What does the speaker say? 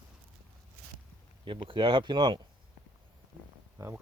เก็บบักเขือครับพี่น้อง หาบัก